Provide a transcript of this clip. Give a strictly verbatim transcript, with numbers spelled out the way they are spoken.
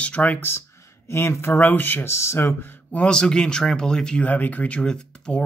Strikes and Ferocious. So we'll also gain trample if you have a creature with four.